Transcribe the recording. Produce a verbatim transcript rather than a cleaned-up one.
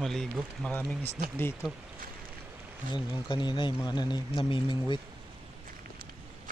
Maligo. Maraming isda dito. Ayun, yung kanina, yung mga nani- namimingwit.